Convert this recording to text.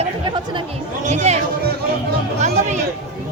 ঠিকঠাক হচ্ছে নাকি? এই যে বান্ধবী।